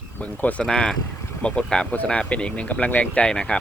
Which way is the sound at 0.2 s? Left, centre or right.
Left.